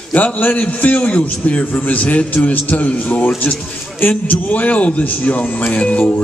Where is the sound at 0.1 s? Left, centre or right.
Left.